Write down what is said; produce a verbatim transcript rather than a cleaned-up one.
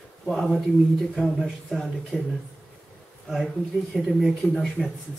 Wo aber die Miete kaum hast zahlen können. Eigentlich hätte mir Kinder Schmerzen.